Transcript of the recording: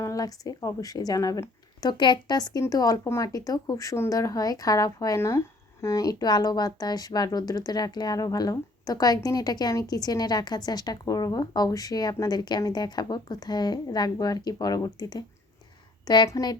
লাগছে অবশ্যই জানাবেন। তো ক্যাকটাস কিন্তু অল্প মাটিতেও খুব সুন্দর হয়, খারাপ হয় না। একটু আলো বাতাস বা রৌদ্রতে রাখলে আরও ভালো। তো কয়েকদিন এটাকে আমি কিচেনে রাখার চেষ্টা করব, অবশ্যই আপনাদেরকে আমি দেখাবো কোথায় রাখবো আর কি পরবর্তীতে। তো এখন।